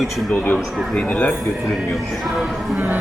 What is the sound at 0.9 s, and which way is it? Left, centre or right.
Speech, centre.